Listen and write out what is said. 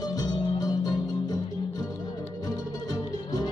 (no speech)